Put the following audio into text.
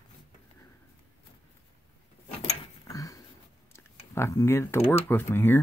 If I can get it to work with me here.